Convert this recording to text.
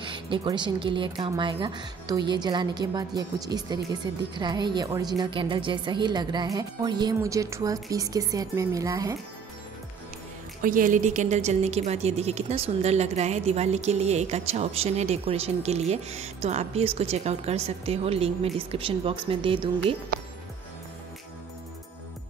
Decoration के लिए काम आएगा। तो ये जलाने के बाद ये कुछ इस तरीके से दिख रहा है, ये ओरिजिनल कैंडल जैसा ही लग रहा है। और ये मुझे 12 पीस के सेट में मिला है। और ये LED candle जलने के बाद ये देखिए कितना सुंदर लग रहा है। दिवाली के लिए एक अच्छा ऑप्शन है डेकोरेशन के लिए, तो आप भी इसको चेकआउट कर सकते हो। लिंक मैं डिस्क्रिप्शन बॉक्स में दे दूँगी।